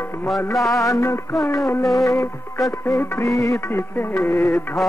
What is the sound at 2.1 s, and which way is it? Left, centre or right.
Music, left.